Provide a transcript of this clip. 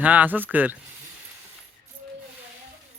हा, असंच कर.